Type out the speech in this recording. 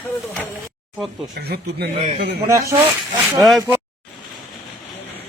70। মানে 100।